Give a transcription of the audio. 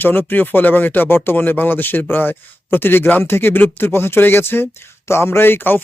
জনপ্রিয় ফল এবং এটা বর্তমানে বাংলাদেশের প্রায় প্রতিটি গ্রাম থেকে বিলুপ্তির পথে চলে গেছে। তো আমরা এই কাউ।